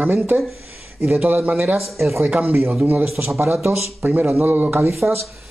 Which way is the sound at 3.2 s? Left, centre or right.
Right.